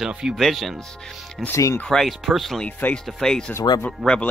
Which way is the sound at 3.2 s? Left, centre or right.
Centre.